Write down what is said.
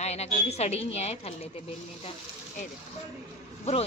ना, क्योंकि सड़ी गेइयां एह् थल्ले ते बेलें तां। एह् दिक्खो।